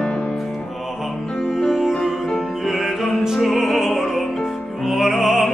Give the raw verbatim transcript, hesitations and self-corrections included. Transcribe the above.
강물은 예전처럼 변함.